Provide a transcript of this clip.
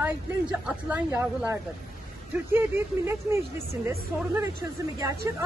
Sahiplerince atılan yavrulardır. Türkiye Büyük Millet Meclisi'nde sorunu ve çözümü gerçek